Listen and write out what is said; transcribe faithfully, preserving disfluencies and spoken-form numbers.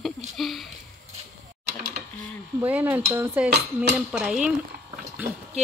Bueno, entonces miren por ahí.